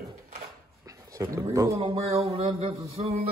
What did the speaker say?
Except the boat. We on the way over there just as soon.